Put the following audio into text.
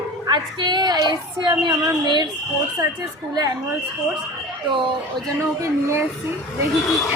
আজকে এসছি আমি, আমার মেয়ের স্পোর্টস আছে স্কুলে, অ্যানুয়াল স্পোর্টস, তো ওই জন্য ওকে নিয়ে এসেছি। দেখি কি।